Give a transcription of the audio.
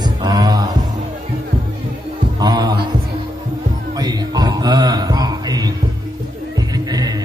Ah. Ah. I A. Ah. I.